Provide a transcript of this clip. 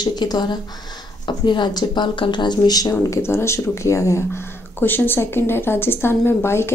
के द्वारा, अपने राज्यपाल कलराज मिश्र उनके द्वारा शुरू किया गया। क्वेश्चन सेकंड है, राजस्थान में बाइक।